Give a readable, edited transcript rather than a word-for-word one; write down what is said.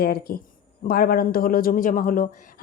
আর কি। বাড়বাড়ন্ত হলো, জমি জমা হলো।